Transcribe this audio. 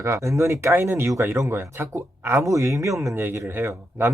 은근히 까이는 이유가 이런 거야. 자꾸 아무 의미 없는 얘기를 해요.